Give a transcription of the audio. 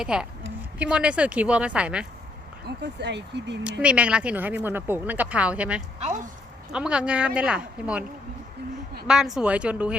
แท้พี่มนต์ได้ซื้อขี้วัวมาใส่ไหม เอาก็ใส่ขี้ดินไง นี่แมงลักที่หนูให้พี่มนต์มาปลูกนั่นกะเพราใช่ไหม เอา เอามันก็งามได้ล่ะพี่มนต์บ้านสวยจนดูเห็น